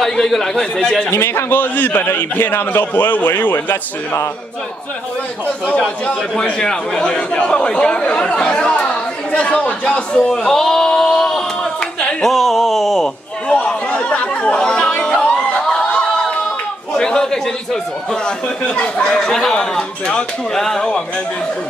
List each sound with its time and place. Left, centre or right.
0.0 s speech: centre
1.1 s a man's voice: left
5.8 s speech: centre
12.2 s a sound: centre
13.5 s chatter: left
16.9 s a sound: centre
18.8 s speech: centre